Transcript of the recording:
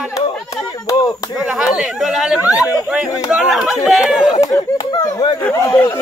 Chimbo, No la jale, no la jale porque me voy. No la jale.